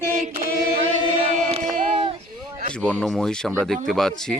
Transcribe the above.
বন্য মহিষ আমরা দেখতে পাচ্ছি।